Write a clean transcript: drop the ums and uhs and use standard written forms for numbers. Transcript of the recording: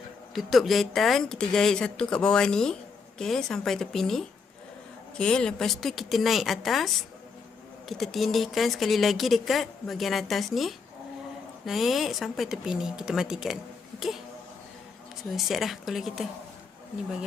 Tutup jahitan, kita jahit satu kat bawah ni. Okey, sampai tepi ni. Okey, lepas tu kita naik atas. Kita tindihkan sekali lagi dekat bahagian atas ni. Naik sampai tepi ni, kita matikan. Okey. So siap dah collar kita. Ni bahagian.